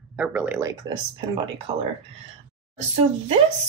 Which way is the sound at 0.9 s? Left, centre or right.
Centre.